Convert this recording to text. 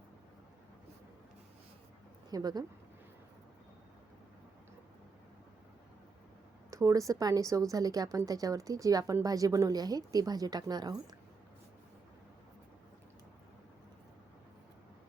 हे बघा, थोडंसं पाणी सोक झालं की आपण त्याच्यावरती जी आपण भाजी बनवली आहे ती भाजी टाकणार आहोत.